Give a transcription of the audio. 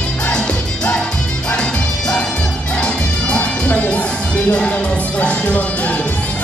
Танец ведет для нас наш Георгий.